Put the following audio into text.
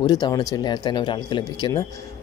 ഒരു തവണ ചൊല്ലിയാൽ തന്നെ ഒരാൾക്ക് ലഭിക്കുന്ന.